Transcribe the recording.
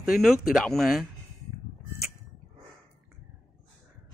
Tưới nước tự động nè.